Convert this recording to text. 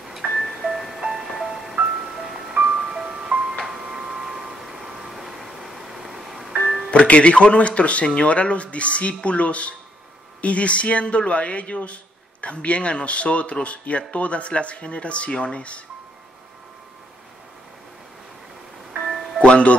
Porque dijo nuestro Señor a los discípulos, y diciéndolo a ellos, también a nosotros y a todas las generaciones: cuando